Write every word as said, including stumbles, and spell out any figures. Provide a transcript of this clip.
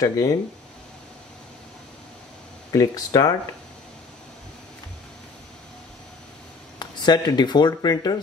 Again, click start. Set default printer.